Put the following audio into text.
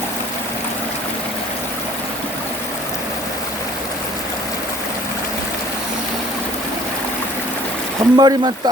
한 마리만 딱.